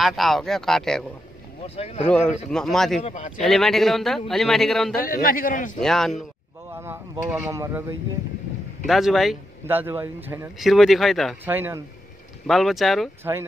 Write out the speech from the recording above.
काँटा हो क्या काटेको माथि। अलि माथि गराउनु त, अलि माथि गराउनु त। यहाँ बाउआमा मरेर गइए। दाजुभाइ? दाजुभाइ पनि छैनन्। श्रीमती खै त? छैनन्। बालबच्चाहरू? छैन।